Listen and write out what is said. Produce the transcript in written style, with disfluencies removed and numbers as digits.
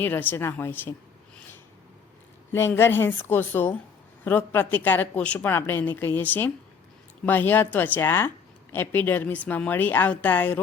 રચના હોય છે. લેંગરહેન્સ કોષો, રોગ પ્રતિકારક કોષો પણ આપણે એને કહીએ છીએ. બાહ્ય ત્વચા એપિડર્મિસમાં મળી આવતા.